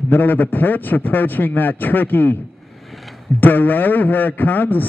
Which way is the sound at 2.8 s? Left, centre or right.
Centre.